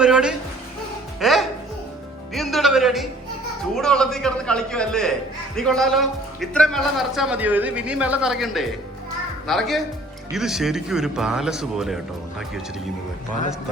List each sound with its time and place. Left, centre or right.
0.0 s a sound: centre
1.2 s music: centre
3.8 s speech: centre